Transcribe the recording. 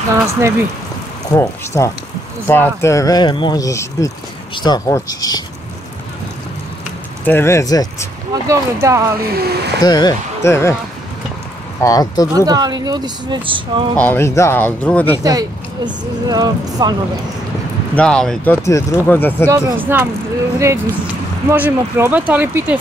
Da nas ne bi. Ko, šta? Pa TV možeš biti šta hoćeš. TVZ. A dobro, da, ali. TV, TV. A to drugo. A da, ali ljudi su već. Ali da, ali drugo da se. Pitaj fanove. Da, ali to ti je drugo da se. Dobro, znam, u redu, možemo probati, ali pitaj.